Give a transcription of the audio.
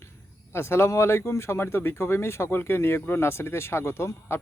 আসসালামু আলাইকুম সম্মানিত বৃক্ষপ্রেমী সকলকে নিয়েগ্রো নার্সারিতে স্বাগতম।